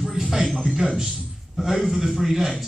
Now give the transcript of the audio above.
Really faint, like a ghost. But over the 3 days,